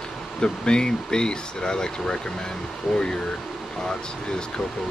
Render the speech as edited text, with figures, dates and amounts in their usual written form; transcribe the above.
The main base that I like to recommend for your pots is coco